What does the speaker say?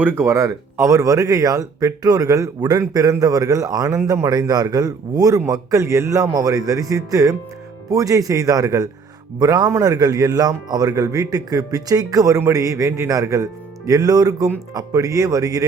ஊருக்கு வராரு. அவர் வருகையால் பெற்றோர்கள், உடன் பிறந்தவர்கள் ஆனந்தம் அடைந்தார்கள். ஊர் மக்கள் எல்லாம் அவரை தரிசித்து பூஜை செய்தார்கள். பிராமணர்கள் எல்லாம் அவர்கள் வீட்டுக்கு பிச்சைக்கு வரும்படி வேண்டினார்கள். எல்லோருக்கும் அப்படியே வருகிறேன்.